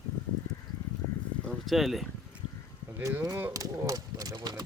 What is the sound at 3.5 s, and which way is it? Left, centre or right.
Speech, right.